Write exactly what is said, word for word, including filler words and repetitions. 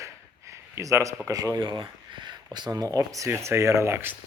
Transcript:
І зараз покажу його основну опцію, це є релакс.